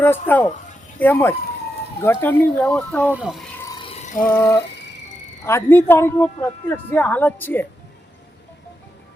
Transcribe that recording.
રસ્તાઓ તેમજ ગટરની વ્યવસ્થાઓનો આજની તારીખમાં પ્રત્યક્ષ જે હાલત છે.